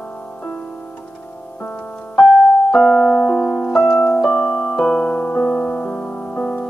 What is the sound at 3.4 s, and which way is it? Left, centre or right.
Keyboard, centre.